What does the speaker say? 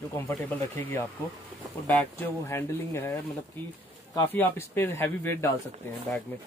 जो कंफर्टेबल रखेगी आपको। और बैग जो वो हैंडलिंग है, मतलब कि काफ़ी आप इस पर हैवी वेट डाल सकते हैं बैग में।